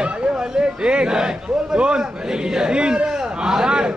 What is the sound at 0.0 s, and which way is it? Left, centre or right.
A man's voice, right.